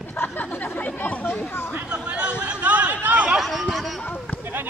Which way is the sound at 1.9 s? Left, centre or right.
Right.